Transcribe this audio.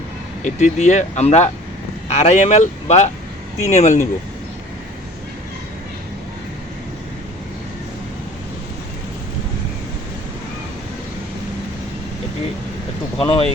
এটি দিয়ে আমরা 2.5 ml বা 3 ml নিব। এটি একটু ঘন হয়ে।